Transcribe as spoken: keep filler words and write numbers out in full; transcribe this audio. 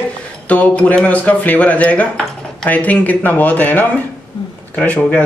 तो पूरे में उसका फ्लेवर आ जाएगा। I think इतना बहुत है ना, हमें क्रश हो गया।